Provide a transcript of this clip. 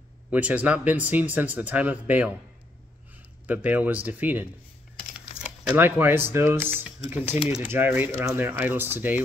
which has not been seen since the time of Baal. But Baal was defeated. And likewise, those who continue to gyrate around their idols today